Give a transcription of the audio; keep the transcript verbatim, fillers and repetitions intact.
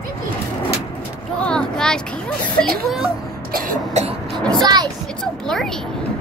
Oh, guys, can you see Will? It's so, it's so blurry.